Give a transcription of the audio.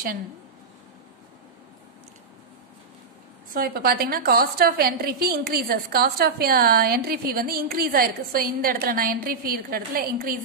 So இப்போ பார்த்தீங்கன்னா cost of entry fee increases. Cost of entry fee வந்து increase ஆயிருக்கு. ஸோ இந்த இடத்துல நான் என்ட்ரி ஃபீ இருக்கிற இடத்துல இன்க்ரீஸ்.